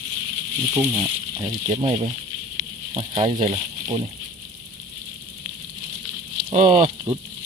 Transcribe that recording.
มีพุ่งอ่ะเดี๋ยวเก็บไม้ไป มาขายอยู่ใส่ละโอ้นี่ โอ้หลุด